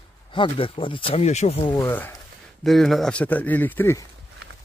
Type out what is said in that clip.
هكذاك واحد 900. شوفوا دايرين العفسة تاع ال électrique.